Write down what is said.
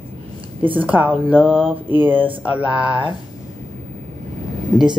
This is called Love is Alive. This